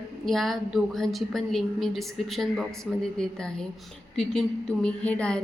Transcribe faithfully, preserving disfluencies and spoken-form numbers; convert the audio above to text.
या दोघांची पण लिंक मी डिस्क्रिप्शन बॉक्समध्ये देत आहे, तिथून तुम्ही हे डायरेक्ट.